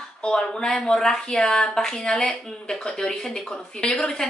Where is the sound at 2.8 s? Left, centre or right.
Centre.